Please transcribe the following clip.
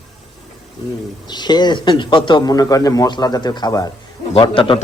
সে যত মনে করেন যে মশলা জাতীয় খাবার, ভর্তা টর্তা।